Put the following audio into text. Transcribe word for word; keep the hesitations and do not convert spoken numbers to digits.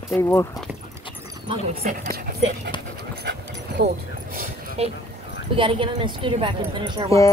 They will. Mongo, sit. Sit. Hold. Hey, we gotta give him his scooter back and finish our walk.